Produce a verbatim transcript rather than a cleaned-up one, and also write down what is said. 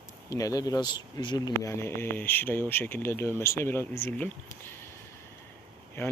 Yine de biraz üzüldüm yani e, Şira'yı o şekilde dövmesine biraz üzüldüm. Yani.